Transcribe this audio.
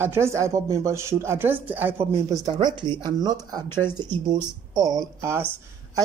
Address the IPOB members should address the IPOB members directly and not address the Igbos all, as